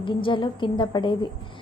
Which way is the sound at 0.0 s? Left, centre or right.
Left.